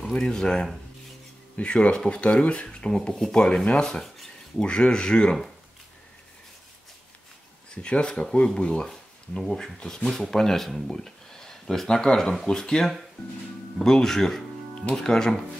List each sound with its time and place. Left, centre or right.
0.1 s speech: centre
2.9 s speech: centre
4.6 s speech: left
7.7 s speech: left